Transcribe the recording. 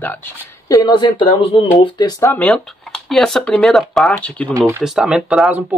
E aí nós entramos no Novo Testamento, e essa primeira parte aqui do Novo Testamento traz um pouco.